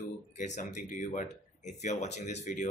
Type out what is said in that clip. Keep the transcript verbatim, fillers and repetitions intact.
To get something to you, but if you are watching this video.